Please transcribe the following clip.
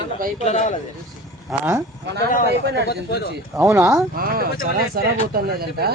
ఆ? అవునా? సరా పోతున్నదంట.